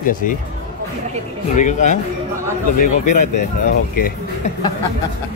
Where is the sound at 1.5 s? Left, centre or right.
Left.